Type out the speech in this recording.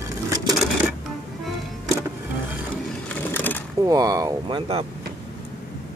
Wow, mantap.